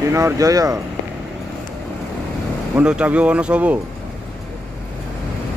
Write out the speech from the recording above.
Sinar Jaya, Pondok Cabe Wonosobo.